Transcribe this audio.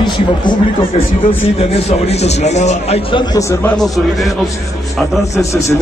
Público que si no en esta bonita explanada, hay tantos hermanos sonideros atrás de este escenario.